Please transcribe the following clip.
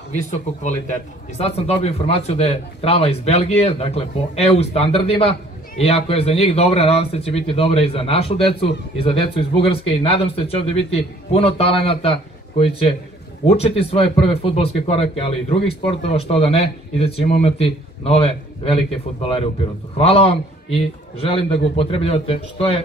Visokog kvaliteta. I sad sam dobio informaciju da je trava iz Belgije, dakle po EU standardima, i ako je za njih dobra, nadam se da će biti dobra i za našu decu i za decu iz Bugarske i nadam se da će ovde biti puno talenata koji će učiti svoje prve fudbalske korake, ali i drugih sportova, što da ne, i da ćemo imati nove velike fudbalere u Pirotu. Hvala vam i želim da ga upotrebljavate što je